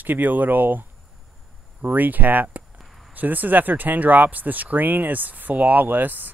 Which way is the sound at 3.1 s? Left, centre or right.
Right.